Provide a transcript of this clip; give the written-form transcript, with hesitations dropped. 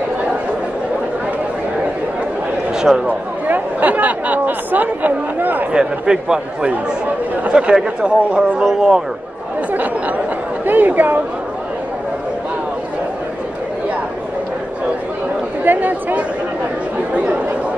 Shut it off. Yeah? Oh, son of a nut. Yeah, the big button, please. It's okay, I get to hold her a little longer. It's okay. There you go. Wow. Yeah. Did that not take?